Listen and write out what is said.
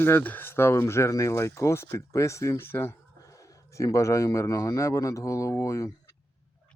Ставимо жирний лайкос, підписуємося. Всім бажаю мирного неба над головою.